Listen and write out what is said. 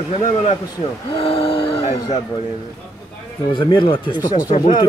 Ženama onako s njom. Aj, zabolje me. Evo, zamjerila ti je 100%, boli te.